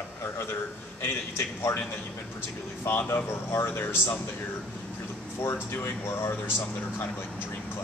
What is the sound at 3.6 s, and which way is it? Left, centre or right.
Speech, left.